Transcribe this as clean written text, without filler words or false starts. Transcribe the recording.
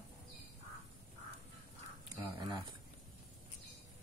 Oh, enough.